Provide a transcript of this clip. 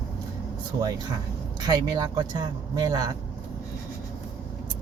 สวยค่ะ ใครไม่รักก็ช่าง แม่รัก